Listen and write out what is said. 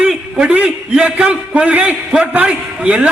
கொடி, இயக்கம், கொள்கை, கோட்பாடு.